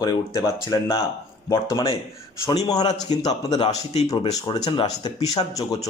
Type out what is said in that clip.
করে উঠতে পারছিলেন না। বর্তমানে শনি মহারাজ কিন্তু আপনাদের রাশিতেই প্রবেশ করেছেন, রাশিতে পিশাচ যোগও।